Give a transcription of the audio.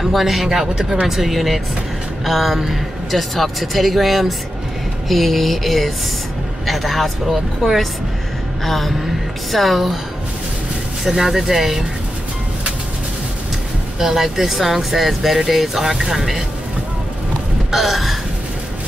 I'm going to hang out with the parental units. Just talk to Teddy Grahams. He is at the hospital, of course. So it's another day. But like this song says, better days are coming. Ugh.